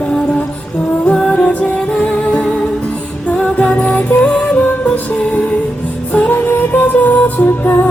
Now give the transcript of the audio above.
따라 우울해지는 누가 내게 눈부신 사랑을 가져줄까.